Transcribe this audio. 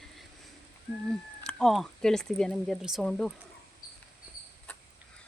ಕೇಳಿಸ್ತಿದೆಯಾ ನಿಮಗೆ ಅದ್ರ ಸೌಂಡು?